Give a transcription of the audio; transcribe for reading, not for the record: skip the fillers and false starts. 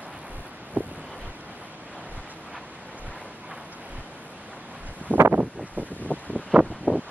(no speech)